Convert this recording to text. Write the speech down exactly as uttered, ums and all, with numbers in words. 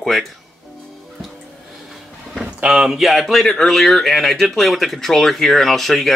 Quick. Um, yeah, I played it earlier, and I did play with the controller here, and I'll show you guys.